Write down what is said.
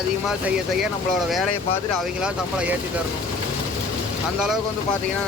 அதிகமாக செய்ய செய்ய நம்மளோட வேலையை பார்த்துட்டு அவங்களா சம்பளம் ஏற்றி தரணும். அந்த அளவுக்கு வந்து பார்த்தீங்கன்னா.